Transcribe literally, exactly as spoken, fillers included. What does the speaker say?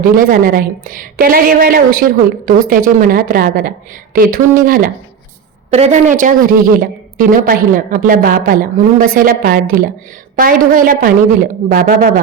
दिलं जाणार आहे. त्याला जेवायला उशीर होईल. तोच त्याच्या मनात राग आला. तेथून निघाला. प्रधानाच्या घरी गेला. तिनं पाहिलं, आपला बाप आला म्हणून बसायला पाट दिला, पाय धुवायला पाणी दिलं. बाबा, बाबा.